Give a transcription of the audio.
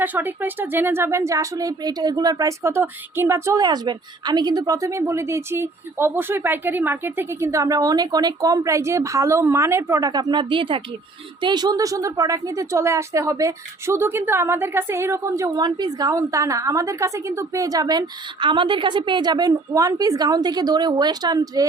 সঠিক প্রাইসটা জেনে যাবেন যে আসলে এগুলোর প্রাইস কত, কিংবা চলে আসবেন। আমি কিন্তু প্রথমেই বলে দিয়েছি, অবশ্যই পাইকারি মার্কেট থেকে কিন্তু আমরা অনেক অনেক কম প্রাইজে ভালো মানের প্রোডাক্ট আপনার দিয়ে থাকি। তো এই সুন্দর সুন্দর প্রোডাক্ট নিতে চলে আসতে হবে। শুধু কিন্তু আমাদের কাছে এইরকম যে one piece gown তা না, আমাদের কাছে কিন্তু পেয়ে যাবেন, আমাদের কাছে পেয়ে যাবেন one piece gown থেকে ধরে ওয়েস্টার্ন ড্রেস।